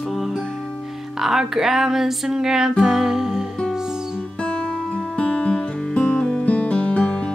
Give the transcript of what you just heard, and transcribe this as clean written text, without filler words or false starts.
For our grandmas and grandpas.